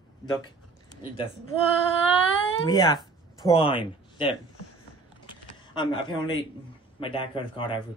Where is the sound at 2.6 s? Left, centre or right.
Centre.